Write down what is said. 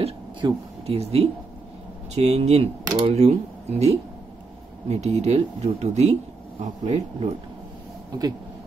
Cube. It is the change in volume in the material due to the applied load. Okay.